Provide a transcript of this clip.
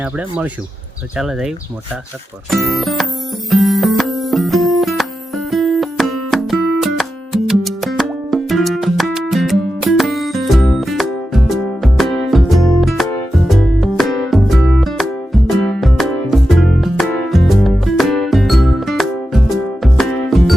આપણે મળશું. તો ચાલો જઈએ મોટા સખપર.